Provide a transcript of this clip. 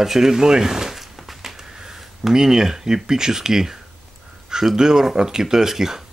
Очередной мини-эпический шедевр от китайских.